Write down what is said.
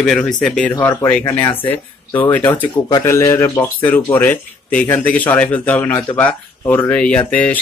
বের হয়েছে, বের হওয়ার পর এখানে আছে। তো এটা হচ্ছে কোকাটেলের বক্সের উপরে, তো এখান থেকে সরাই ফেলতে হবে, নয়তোবা ওর ইয়াতে।